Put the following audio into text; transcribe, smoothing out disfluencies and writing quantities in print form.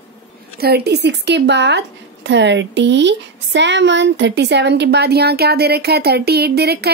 36 के बाद 37, 37 के बाद यहाँ क्या दे रखा है, 38 दे रखा है।